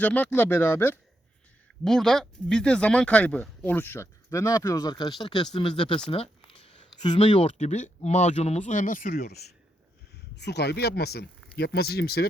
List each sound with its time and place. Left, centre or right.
0.0 s speech: centre; by 12.3 s left